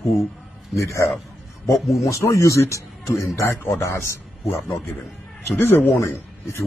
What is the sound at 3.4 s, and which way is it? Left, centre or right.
Speech, left.